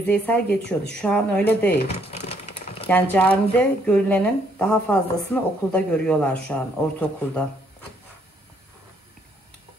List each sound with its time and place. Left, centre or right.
0.0 s a woman's voice: centre
1.7 s a sound: centre
2.9 s a woman's voice: centre